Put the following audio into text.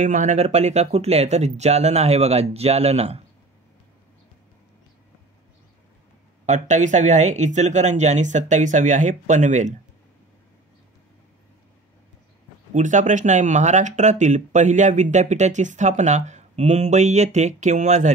महानगरपालिका कुठली आहे? तर जालना आहे बघा, जालना. 28वी आहे इचलकरंजी आणि 27वी आहे पनवेल. पुढचा प्रश्न आहे, महाराष्ट्रातील पहिल्या विद्यापीठाची स्थापना मुंबई येथे केव्हा झाली?